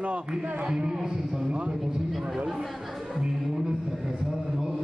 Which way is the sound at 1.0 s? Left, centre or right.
Centre.